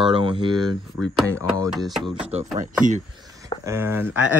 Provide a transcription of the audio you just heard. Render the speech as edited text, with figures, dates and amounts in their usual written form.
On here, repaint all this little stuff right here. And I